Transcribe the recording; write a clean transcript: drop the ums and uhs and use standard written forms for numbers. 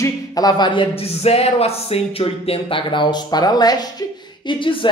Ela varia de 0 a 180 graus para leste e de 0